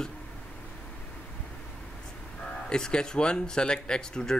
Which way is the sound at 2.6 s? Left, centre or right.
Centre.